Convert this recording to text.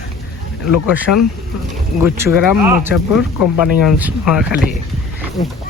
Location Guchchhugram, Muchapur, Companiganj, Noakhali.